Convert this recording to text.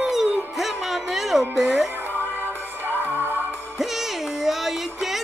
Come on, little bit. Hey, are you getting?